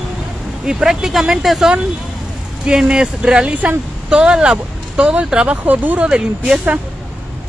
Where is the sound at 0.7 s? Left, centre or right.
Centre.